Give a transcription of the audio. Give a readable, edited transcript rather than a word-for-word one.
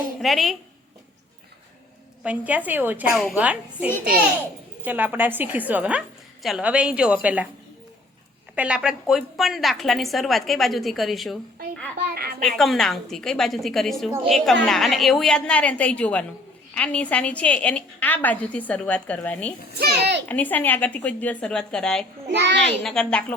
Ready? 85 ઓછા 69. ચલો, આપણે શીખીશું હવે. હા, ચલો, હવે અહીં જુઓ. પહેલા આપણે કોઈ પણ દાખલાની શરૂઆત કઈ બાજુથી કરીશું? એકમના અંકથી. કઈ બાજુથી કરીશું? એકમના. અને એવું યાદ ના રહે ને તો અહીં જોવાનું. આ નિશાની છે, એની આ બાજુથી શરૂઆત કરવાની છે. આ નિશાની આગળથી કોઈ દિવસ શરૂઆત કરાય નહીં, નકર દાખલો.